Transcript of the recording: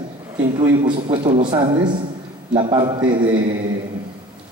Que incluye por supuesto los Andes, la parte de